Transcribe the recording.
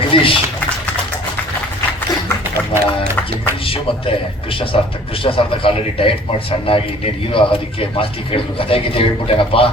ಜಗದೀಶ್, ನಮ್ಮ ಜಗದೀಶ್ ಮತ್ತೆ Krishna Sarthak. Krishna Sarthak already diet ಮಾಡಿ ಸಣ್ಣಾಗಿ ಇನ್ನೇನು ಹೀರೋ ಆಗೋದಕ್ಕೆ ಮಾಸ್ತಿ ಕೇಳಿದ್ರು, ಕತೆ ಗೀತೆ ಹೇಳ್ಬಿಟ್ಟೇನಪ್ಪ.